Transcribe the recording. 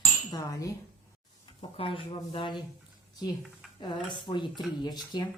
Далі покажу вам далі ті свої трієчки.